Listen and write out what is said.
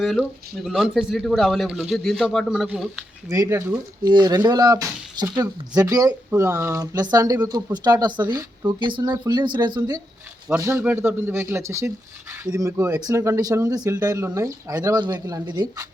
వేలు మీకు loan facility కూడా అవైలబుల్ ఉంది. దీంతో పాటు మనకు వెయిటెడ్ ఈ 2000 స్విఫ్ట్ ZDI plus అండి. మీకు పుష్ స్టార్ట్ వస్తుంది. టూ కీస్ ఉన్నాయి, ఫుల్ ఇన్సూరెన్స్ ఉంది, ఒరిజినల్ పెయింట్ తోటి ఉంది వెహికల్ వచ్చేసి. ఇది మీకు ఎక్సలెంట్ కండిషన్ ఉంది, సిల్ టైర్లు ఉన్నాయి. హైదరాబాద్ వెహికల్ అండి ఇది.